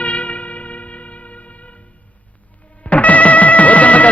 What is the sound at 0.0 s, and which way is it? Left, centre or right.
Music, left.